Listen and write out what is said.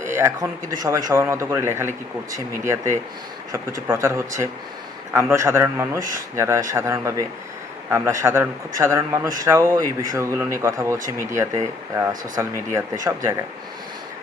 এখন কিন্তু সবাই সবার মতো করে লেখালেখি করছে, মিডিয়াতে সব কিছু প্রচার হচ্ছে। আমরাও সাধারণ মানুষ, যারা সাধারণভাবে আমরা সাধারণ, খুব সাধারণ মানুষরাও এই বিষয়গুলো নিয়ে কথা বলছে মিডিয়াতে, সোশ্যাল মিডিয়াতে, সব জায়গায়।